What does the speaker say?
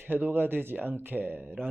태도가 되지 않게.